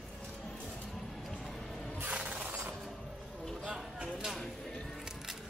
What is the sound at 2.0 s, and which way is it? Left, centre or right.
Music, right.